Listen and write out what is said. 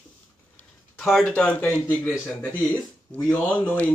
Third term का integration, that is we all know.